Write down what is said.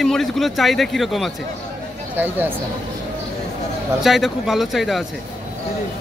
এই মরিচগুলোর চাহিদা কিরকম আছে? চাহিদা আছে। চাহিদা খুব ভালো চাহিদা আছে।